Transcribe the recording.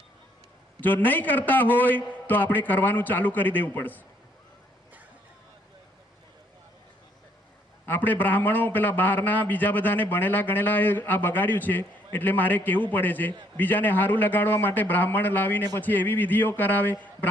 જો નહીં કરતા હોય તો આપણે કરવાનું ચાલુ કરી દેવું પડશે. આપણે બ્રાહ્મણો પેલા બહારના બીજા બધાને ભણેલા ગણેલા એ આ બગાડ્યું છે, એટલે મારે કહેવું પડે છે. બીજાને સારું લગાડવા માટે બ્રાહ્મણ લાવીને પછી એવી વિધિઓ કરાવે.